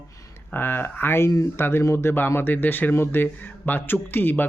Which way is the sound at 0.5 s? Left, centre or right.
Left.